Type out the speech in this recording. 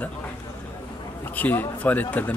Ki faaliyetlerden.